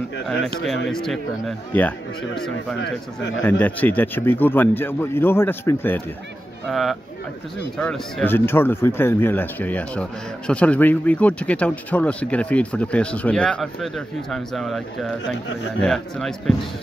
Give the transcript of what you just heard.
Our next game against Tip, and then we'll see where the semi-final takes us in. Yeah. And that's it. That should be a good one. You know where that's been played, yeah? I presume Thurles, yeah. Is it in Thurles? We played them here last year, yeah. So Thurles, be good to get down to Thurles and get a feel for the place as well. Yeah, I've played there a few times now, like thankfully, and yeah, it's a nice pitch.